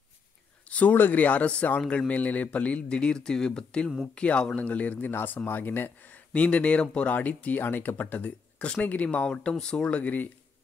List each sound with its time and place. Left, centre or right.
0.7 s speech: left